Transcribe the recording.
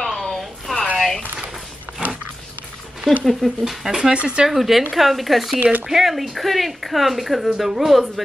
Oh, hi. That's my sister who didn't come because she apparently couldn't come because of the rules, but